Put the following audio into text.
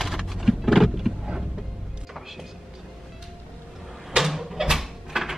Skal vi se.